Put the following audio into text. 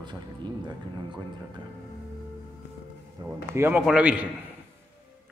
Cosas lindas que uno encuentra acá. Pero bueno, sigamos con la Virgen.